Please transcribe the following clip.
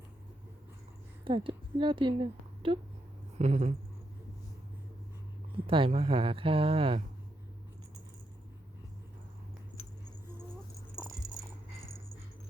ต่ายจุ๊บย่าทีนึงจุ๊บ พี่ต่ายมาหาค่ะ